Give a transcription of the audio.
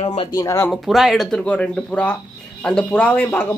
பார்த்தீங்கன்னா நம்ம புறா எடுத்திருக்கோம், 2 புறா. அந்த புறாவையும் பார்க்க.